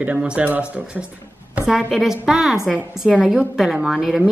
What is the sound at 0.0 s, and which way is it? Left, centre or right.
A woman's voice, right.